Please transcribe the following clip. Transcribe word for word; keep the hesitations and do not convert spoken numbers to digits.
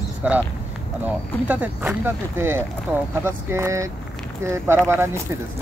ですから、あの組み立て組み立てて、あと片付けてバラバラにしてですね。